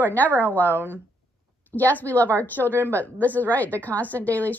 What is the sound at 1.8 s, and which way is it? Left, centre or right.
A woman's voice, left.